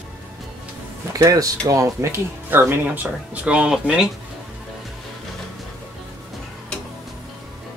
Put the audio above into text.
Okay, let's go on with Mickey, or Minnie, I'm sorry. Let's go on with Minnie.